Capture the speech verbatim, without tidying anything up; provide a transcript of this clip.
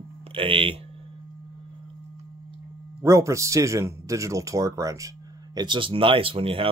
A real precision digital torque wrench. It's just nice when you have